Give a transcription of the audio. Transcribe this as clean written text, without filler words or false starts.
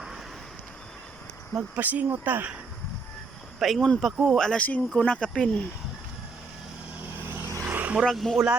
Magpasingot ta. Paingon pa ko, alas 5 na kapin. Murag mo ulan.